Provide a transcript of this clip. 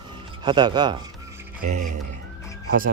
하다가, 예, 화상.